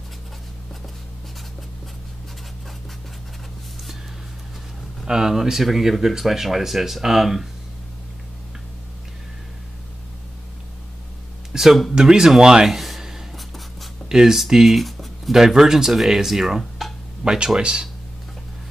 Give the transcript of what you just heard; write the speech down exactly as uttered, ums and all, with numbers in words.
Um, let me see if I can give a good explanation of why this is. Um, so the reason why is the divergence of A is zero by choice.